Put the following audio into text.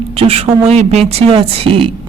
সময়ে বেঁচে আছি।